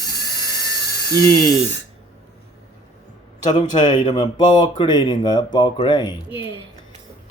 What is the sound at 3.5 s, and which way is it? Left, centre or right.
Speech, centre.